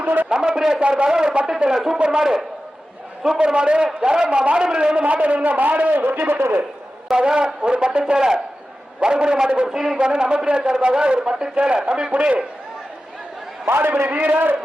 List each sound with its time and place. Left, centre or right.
0.0 s a man's voice: right
0.3 s a man's voice: right
1.7 s a man's voice: centre
2.0 s a man's voice: right
7.1 s a man's voice: right
9.6 s a man's voice: centre
10.1 s a man's voice: right
13.7 s a man's voice: right
14.1 s a man's voice: right
14.3 s a man's voice: right